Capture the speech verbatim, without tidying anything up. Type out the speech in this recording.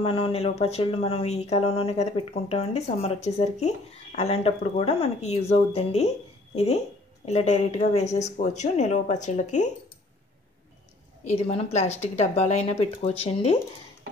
మనం నిల్వ పచ్చళ్ళు మనం ఈ కాలంలోనే కదా పెట్టుకుంటామండి, సమ్మర్ వచ్చేసరికి. అలాంటప్పుడు కూడా మనకి యూజ్ అవుద్దండి ఇది. ఇలా డైరెక్ట్గా వేసేసుకోవచ్చు నిల్వ పచ్చళ్ళకి. ఇది మనం ప్లాస్టిక్ డబ్బాలైనా పెట్టుకోవచ్చండి.